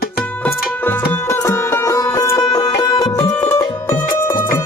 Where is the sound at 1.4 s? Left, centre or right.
Left.